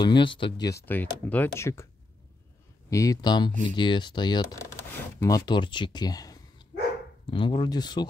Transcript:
Место, где стоит датчик, и там, где стоят моторчики. Ну, вроде сухо.